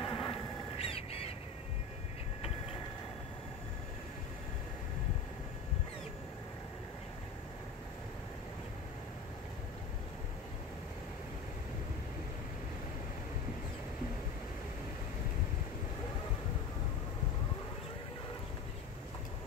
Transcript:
(no speech)